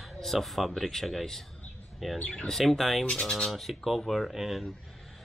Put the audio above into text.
Soft fabric siya, guys. Ayan. At the same time, seat cover and